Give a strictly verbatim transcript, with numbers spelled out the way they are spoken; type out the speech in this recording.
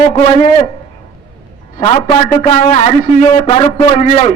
போக்குவது சாப்பாட்டுக்காக அரிசியோ பருப்போ இல்லை.